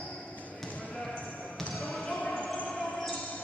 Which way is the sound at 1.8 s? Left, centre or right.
Centre.